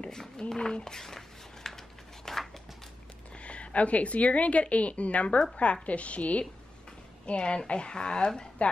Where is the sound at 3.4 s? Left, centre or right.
Left.